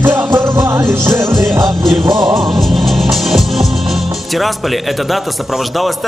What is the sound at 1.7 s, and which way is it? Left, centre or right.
Music, centre.